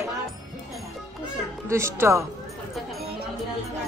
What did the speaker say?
দুষ্ট।